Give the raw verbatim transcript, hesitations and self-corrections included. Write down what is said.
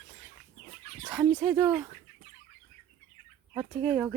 참새도 어떻게 여기.